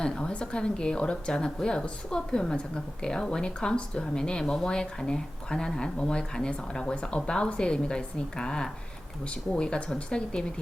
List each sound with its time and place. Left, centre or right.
0.0 s a woman's voice: left